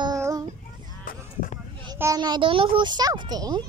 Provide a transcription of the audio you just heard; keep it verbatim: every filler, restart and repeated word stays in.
And I don't know who's shouting.